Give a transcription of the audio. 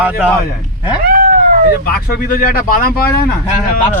পাওয়া যায়। হ্যাঁ, এই যে বাক্সর ভিতরে যে একটা বাদাম পাওয়া যায় না? হ্যাঁ, হ্যাঁ, বাক্স।